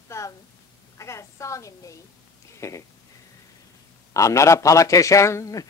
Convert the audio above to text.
I got a song in me. I'm not a politician.